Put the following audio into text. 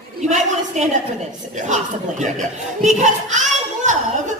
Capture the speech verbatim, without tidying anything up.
You might want to stand up for this, Yeah. possibly. Yeah, yeah. Because I love